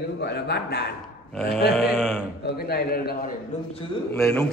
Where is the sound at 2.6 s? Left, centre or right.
Left.